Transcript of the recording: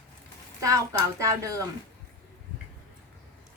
เจ้าเก่าเจ้าเดิม